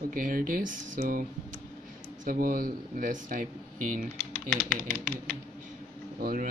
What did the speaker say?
Okay, here it is. So suppose let's type in A A A A A.